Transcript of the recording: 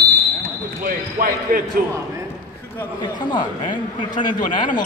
White, red 2. Hey, come on, man. You're gonna turn into an animal.